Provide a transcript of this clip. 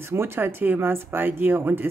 Mutterthemas bei dir und